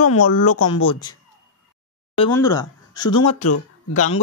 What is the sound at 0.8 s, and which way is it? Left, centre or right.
Speech, centre.